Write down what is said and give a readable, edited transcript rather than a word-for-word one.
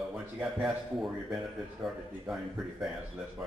Once you got past 4, your benefits started declining pretty fast. So that's why.